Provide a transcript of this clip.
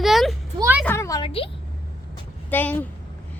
좋아해 사람 말하기? 땡.